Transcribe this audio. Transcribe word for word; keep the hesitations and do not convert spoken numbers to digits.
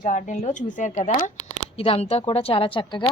గార్డెన్లో చూశారు కదా, ఇదంతా కూడా చాలా చక్కగా.